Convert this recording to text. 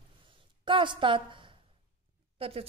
का असतात? तर त्याचं